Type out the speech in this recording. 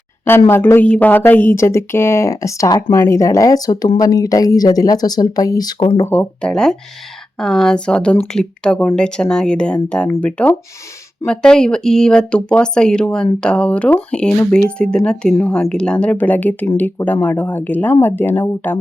ನನ್ನ ಮಗಳು ಇವಾಗ ಈಜೋದಕ್ಕೆ ಸ್ಟಾರ್ಟ್ ಮಾಡಿದ್ದಾಳೆ. ಸೊ ತುಂಬ ನೀಟಾಗಿ ಈಜೋದಿಲ್ಲ, ಸೊ ಸ್ವಲ್ಪ ಈಜ್ಕೊಂಡು ಹೋಗ್ತಾಳೆ. ಸೊ ಅದೊಂದು ಕ್ಲಿಪ್ ತಗೊಂಡೆ, ಚೆನ್ನಾಗಿದೆ ಅಂತ ಅಂದ್ಬಿಟ್ಟು. ಮತ್ತು ಇವತ್ತು ಉಪವಾಸ ಇರುವಂತಹವರು ಏನು ಬೇಯಿಸಿದ್ದನ್ನು ತಿನ್ನೋ ಹಾಗಿಲ್ಲ, ಅಂದರೆ ಬೆಳಗ್ಗೆ ತಿಂಡಿ ಕೂಡ ಮಾಡೋ ಹಾಗಿಲ್ಲ, ಮಧ್ಯಾಹ್ನ ಊಟ.